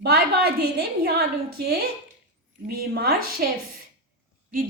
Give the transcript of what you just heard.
Bay bay diyelim yarınki Mimar Şef.